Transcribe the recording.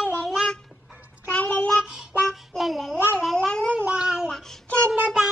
La la la la la la la la la la la.